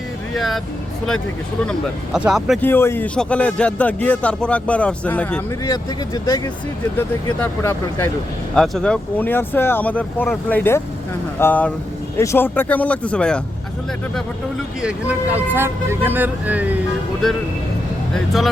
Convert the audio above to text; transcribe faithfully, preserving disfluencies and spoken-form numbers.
রিয়াদ সোলাই থেকে ষোলো নম্বর। আচ্ছা, আপনি কি ওই সকালে জেদ্দা গিয়ে তারপর একবার আসছেন নাকি? আমি রিয়াদ থেকে জেদ্দায় গেছি, জেদ্দা থেকে তারপরে আপনার কায়রো। আচ্ছা, যাই হোক, উনি আসছে আমাদের পরের ফ্লাইটে। হ্যাঁ হ্যাঁ। আর এই শহরটা কেমন লাগতেছে ভাইয়া? আসলে একটা ব্যাপারটা হলো কি, এখানের কালচার, এখানের এই ওদের এই চলা।